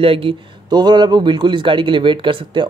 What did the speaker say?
जाएगी। तो ओवरऑल आप लोग बिल्कुल इस गाड़ी के लिए वेट कर सकते हैं।